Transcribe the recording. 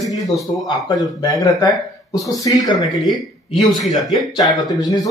Basically दोस्तों आपका जो बैग रहता है उसको सील करने के लिए यूज की जाती है चाय पत्ती बिजनेस।